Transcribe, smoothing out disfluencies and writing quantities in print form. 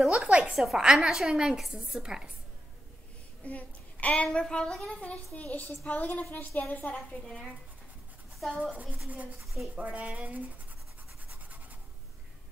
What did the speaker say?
It look like so far? I'm not showing mine because it's a surprise. Mm-hmm. And we're probably gonna finish she's probably gonna finish the other set after dinner, so we can go skateboarding.